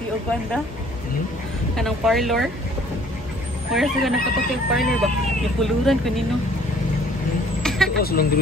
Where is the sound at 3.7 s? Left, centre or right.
Centre.